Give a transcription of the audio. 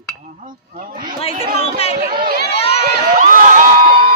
Blaze it home, baby.